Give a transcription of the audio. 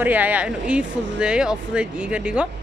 Baryayaa inuu ii fududeeyo oo fudayd iiga dhigo.